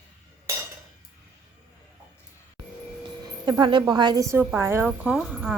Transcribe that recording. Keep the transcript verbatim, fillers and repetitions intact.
এইফালে বহাই দিছোঁ পায়স।